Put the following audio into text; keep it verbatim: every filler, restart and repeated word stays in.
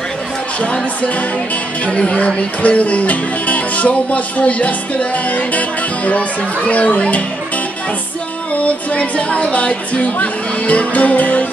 What am I trying to say? Can you hear me clearly? So much for yesterday. It all seems blurry. And sometimes I like to be ignored.